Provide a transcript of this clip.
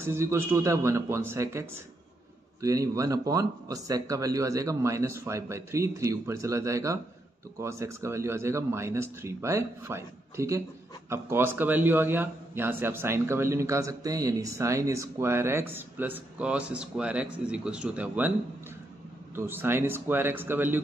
Is equals to होता है 1 upon sec x, तो यानी 1 अपॉन और सेक का वैल्यू आ जाएगा -5/3, 3 ऊपर चला जाएगा तो कॉस एक्स का वैल्यू आ जाएगा -3/5। ठीक है, अब कॉस का वैल्यू आ गया, यहाँ से आप साइन का वैल्यू निकाल सकते हैं, यानी sine square x plus cos square x is equals to होता है 1, तो sine square x का वैल्यू।